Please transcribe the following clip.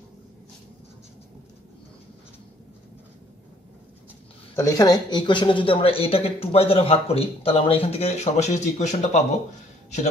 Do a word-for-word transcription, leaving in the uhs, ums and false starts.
তাহলে এখানে এই ইকুয়েশনে যদি আমরা এটাকে টু পাই দ্বারা ভাগ করি, তাহলে আমরা এখান থেকে সর্বশেষ যে ইকুয়েশনটা পাবো সেটা।